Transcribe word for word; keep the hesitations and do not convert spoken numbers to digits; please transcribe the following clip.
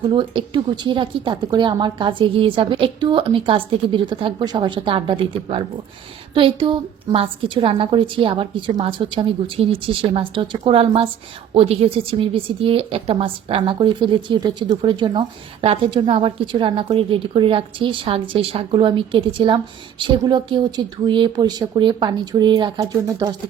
গুলো একটু গুছিয়ে রাখি, তাতে করে আমার কাজ এগিয়ে যাবে। একটু আমি কাজ থেকে বিরত থাকবো, সবার সাথে আড্ডা দিতে পারবো। তো এই তো মাছ কিছু রান্না করেছি, আবার কিছু মাছ হচ্ছে আমি গুছিয়ে নিচ্ছি। সেই মাছটা হচ্ছে কোরাল মাছ। ওদিকে হচ্ছে চিমির বেশি দিয়ে একটা মাছ রান্না করে ফেলেছি, ওটা হচ্ছে দুপুরের জন্য। রাতের জন্য আবার কিছু রান্না করে রেডি করে রাখছি। শাক, যে শাকগুলো আমি কেটেছিলাম সেগুলোকে হচ্ছে ধুয়ে পরিষ্কার করে পানি ঝরিয়ে রাখার জন্য দশ থেকে।